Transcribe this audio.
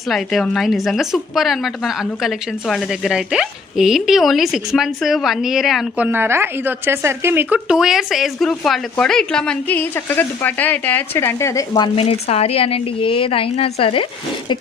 అయితే ఉన్నాయి. నిజంగా సూపర్ అనమాట మన అను కలెక్షన్స్ వాళ్ళ దగ్గర అయితే. ఏంటి, ఓన్లీ 6 మంత్స్, 1 ఇయరే అనుకున్నారా? ఇది వచ్చేసరికి మీకు 2 years age group వాళ్ళకి కూడా ఇట్లా మనకి చక్కగా దుపట్టా అటాచ్డ్, అంటే అదే 1 మినిట్ సారీ అనండి, ఏదైనా సరే.